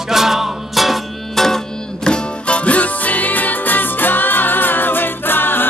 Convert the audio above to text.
Gone. Lucy in the sky with